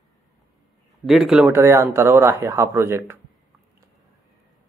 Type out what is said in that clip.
1.5 kilometre या अंतरावर आहे हा प्रोजेक्ट.